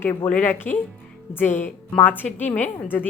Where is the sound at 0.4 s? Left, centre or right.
Left.